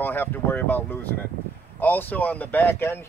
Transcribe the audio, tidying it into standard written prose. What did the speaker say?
Don't have to worry about losing it. Also on the back end